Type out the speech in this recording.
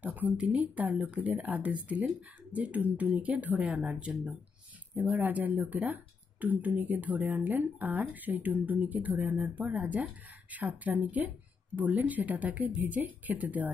তখন তিনি তার লোকেদের আদেশ দিলেন যে টুনটুনিকে ধরে আনার জন্য। এবার রাজার লোকেরা টুনটুনিকে ধরে আনলেন, আর সেই টুনটুনিকে ধরে আনার পর রাজা সাতরানীকে বললেন সেটা তাকে ভেজে খেতে দেওয়ার।